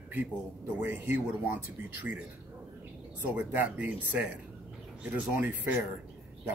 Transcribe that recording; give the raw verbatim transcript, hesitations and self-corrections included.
People the way he would want to be treated. So with that being said, it is only fair that